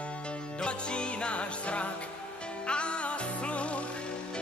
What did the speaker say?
Začínáš zrak a sluch.